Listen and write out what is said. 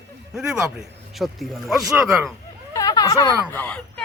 রে বাপরে, সত্যি ভালো। অসাধারণ, অসাধারণ খাবার।